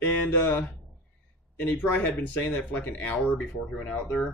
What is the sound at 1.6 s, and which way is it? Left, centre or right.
A man's voice, centre.